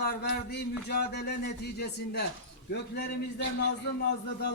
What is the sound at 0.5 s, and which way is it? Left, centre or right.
Speech, left.